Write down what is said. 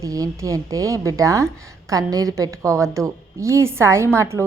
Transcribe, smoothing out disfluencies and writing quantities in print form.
ఏంటి అంటే బిడ్డ, కన్నీరు పెట్టుకోవద్దు. ఈ సాయి మాటలు.